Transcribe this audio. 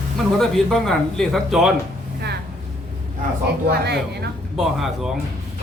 มันหัวตะผิดบางงานเลขสัญจร ค่ะ สองตัว แรกเนี่ยเนาะ บ่52